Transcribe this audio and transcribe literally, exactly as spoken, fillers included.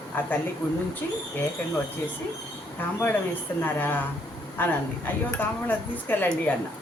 ఆ తల్లి గుడి నుంచి ఏకంగా వచ్చేసి తాంబూలం వేస్తున్నారా అని అంది. అయ్యో తాంబూలం తీసుకెళ్ళండి అన్న.